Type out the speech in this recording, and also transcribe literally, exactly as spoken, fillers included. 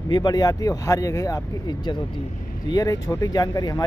भी बढ़ जाती है और हर जगह आपकी इज्जत होती है। तो ये रही छोटी जानकारी हमारी।